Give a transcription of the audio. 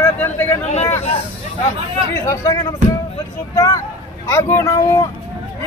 ಜನತೆಗೆ ನನ್ನ ಶ್ರೀ ಸಾಷ್ಟಾಂಗ ನಮಸ್ಕಾರ ಸಲ್ಲಿಸುತ್ತಾ ಹಾಗೂ ನಾವು.